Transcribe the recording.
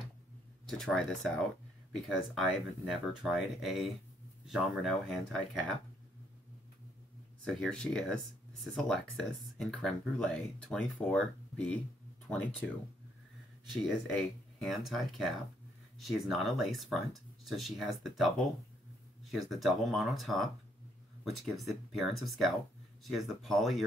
To try this out because I've never tried a Jon Renau hand-tied cap. So here she is. This is Alexis in Creme Brulee 24B22. She is a hand-tied cap. She is not a lace front, so she has the double mono top, which gives the appearance of scalp. She has the polyurethane.